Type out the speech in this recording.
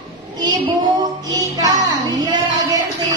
Ibu Ika, leader agensi.